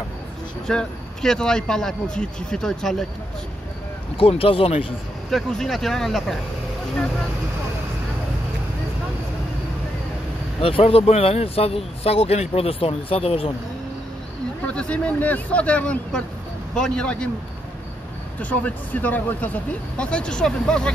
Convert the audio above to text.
Që të ketë edhe ai pallat mundësi të fitojë ca lekë. Ku, në çfarë zone ishin? Tek uzina Tirana në Laprakë. Dhe çfarë do bëni tani? Sa kohë keni që protestoni? Sa do vazhdoni? Protestimin ne sot erdhëm për të bërë një reagim të shohim si do reagojnë këta zotërinj. Pastaj që shohim bazë.